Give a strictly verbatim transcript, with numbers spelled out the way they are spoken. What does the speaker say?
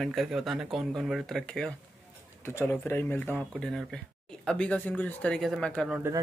Comment करके बताना कौन कौन व्रत रखेगा। तो चलो फिर अभी मिलता हूँ आपको डिनर पे। अभी का सीन कुछ इस तरीके से मैं कर रहा हूँ डिनर।